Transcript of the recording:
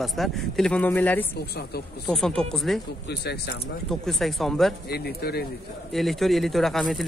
Telefon nomerlaringiz? 99 99lik 981 981 54 54. 54 54 raqamiga.